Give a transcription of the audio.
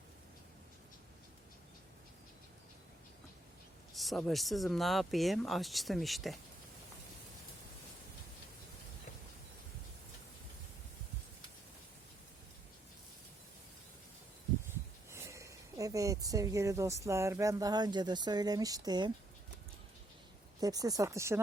Sabırsızım, ne yapayım? Açtım işte. Evet sevgili dostlar, ben daha önce de söylemiştim. Tepsi satışına